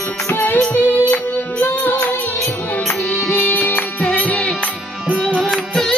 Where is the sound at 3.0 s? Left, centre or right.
Centre.